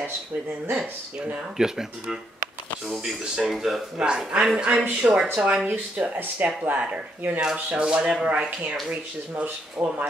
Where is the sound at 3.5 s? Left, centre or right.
Centre.